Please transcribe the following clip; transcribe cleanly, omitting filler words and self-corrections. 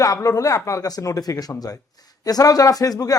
Upload হলে আপনার কাছে নোটিফিকেশন যায়। এছাড়াও যারা ফেসবুকে